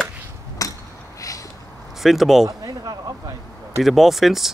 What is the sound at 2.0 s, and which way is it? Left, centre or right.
Speech, centre.